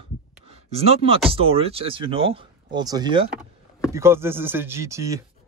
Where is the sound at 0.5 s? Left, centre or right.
Centre.